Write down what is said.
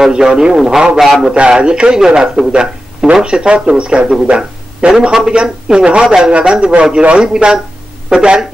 لاریجانی اون‌ها و مطهری خیلی رفته بودن، اینا هم ستاد درست کرده بودن. یعنی می‌خوام بگم این‌ها در روند واگرایی بودن و در.